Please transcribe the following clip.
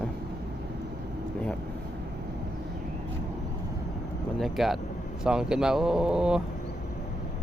นี่ครับ บรรยากาศส่องขึ้นมาโอ้